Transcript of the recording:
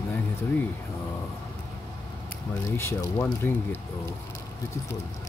93. Malaysia, 1 ringgit. Oh, beautiful.